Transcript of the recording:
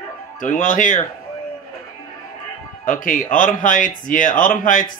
Doing well here. Okay, Autumn Heights. Yeah, Autumn Heights.